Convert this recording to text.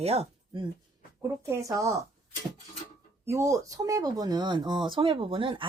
그렇게 해서 요 소매 부분은.